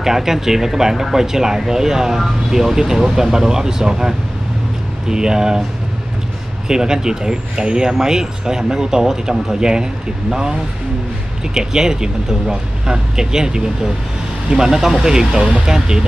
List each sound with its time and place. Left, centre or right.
0.0 s speech: centre
6.7 s speech: centre
11.5 s speech: centre